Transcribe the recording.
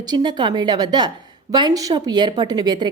చిన్న కామేళ్ల వద్ద wine shop ఏర్పాటును వ్యతిరేకించారు.